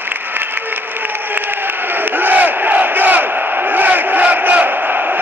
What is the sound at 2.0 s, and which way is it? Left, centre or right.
Crowd, right.